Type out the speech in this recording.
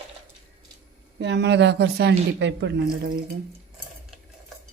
നമ്മളിതാ കുറച്ച് അണ്ടിപ്പരിപ്പ് ഇടുന്നുണ്ട് കേട്ടോ ഇതിലേക്ക്.